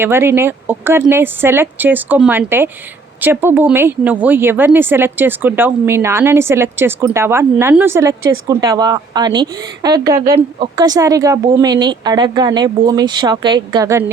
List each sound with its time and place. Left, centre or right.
0.0 s speech: centre